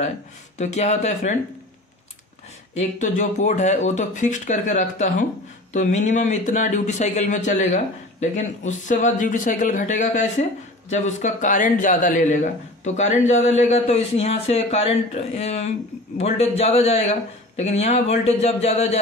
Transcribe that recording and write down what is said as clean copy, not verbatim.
है। तो क्या होता है फ्रेंड, एक तो जो पोर्ट है वो तो फिक्स्ड करके रखता हूँ, तो मिनिमम इतना ड्यूटी साइकिल में चलेगा, लेकिन उससे बाद ड्यूटी साइकिल घटेगा कैसे, जब उसका करंट ज़्यादा ले लेगा। तो करंट ज़्यादा लेगा तो इस यहाँ से करंट वोल्टेज ज़्यादा जाएगा, लेकिन यहाँ वोल्टेज जब ज़्यादा।